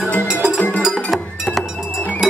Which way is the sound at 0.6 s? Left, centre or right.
Left.